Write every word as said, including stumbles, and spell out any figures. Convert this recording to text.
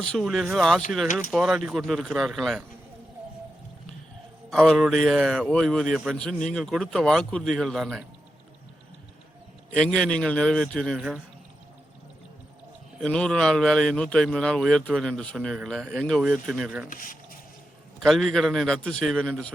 அரசு ஊழியர்கள், ஆசிரியர்கள் போராடி கொண்டிருக்கிறார்களே, அவர்களுடைய ஓய்வூதிய பென்ஷன் நீங்கள் கொடுத்த வாக்குறுதிகள் தானே, எங்கே நீங்கள் நிறைவேற்றினீர்கள்? நூறு நாள் வேலையை நூற்றி ஐம்பது நாள் உயர்த்துவேன் என்று சொன்னீர்களே, எங்கே உயர்த்தினீர்கள்? கல்வி கடனை ரத்து செய்வேன் என்று.